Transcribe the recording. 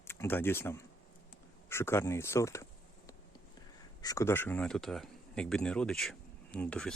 Да, дійсно, шикарний сорт. Шкода, що він тут як бідний родич, дуже.